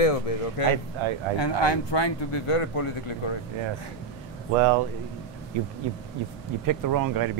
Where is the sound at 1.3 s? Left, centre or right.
Left.